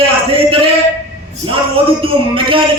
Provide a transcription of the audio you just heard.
ಸ್ನೇಹಿತರೆ, ನಾನು ಓದಿದ್ದು ಮೆಕ್ಯಾನಿಕಲ್.